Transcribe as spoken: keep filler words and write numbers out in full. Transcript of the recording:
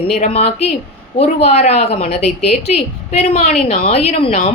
செந்நிறமாக்கி ஒருவாறாக மனதை தேற்றி பெருமானின் ஆயிரம் நாம.